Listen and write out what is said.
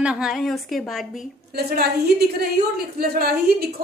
नहाए हैं उसके बाद भी। लसड़ाही ही दिख रही हो और लसड़ाही ही दिखो।